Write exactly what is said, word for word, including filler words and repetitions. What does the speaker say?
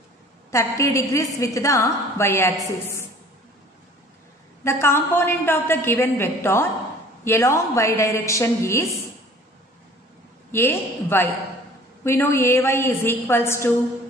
thirty degrees with the y-axis. The component of the given vector along y direction is A Y. We know A Y is equals to